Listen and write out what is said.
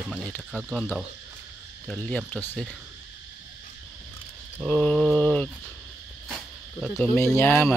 Mà đi cho các tuần đầu cho liêm cho xí. Ô, tôi mẹ nhà mà.